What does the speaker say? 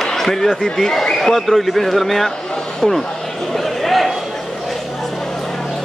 Mérida City 4 y Lipensa Zalamea 1.